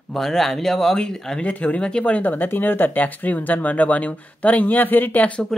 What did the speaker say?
भनेर हामीले अब अघि हामीले थ्योरीमा के पढ्यौँ त भन्दा तिनीहरू त ट्याक्स फ्री हुन्छन् भनेर भन्यौँ। तर यहाँ फेरि ट्याक्सको कुरा।